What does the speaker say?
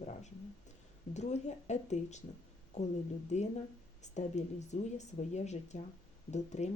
Зображення. Друге – етично, коли людина стабілізує своє життя, дотримуючись.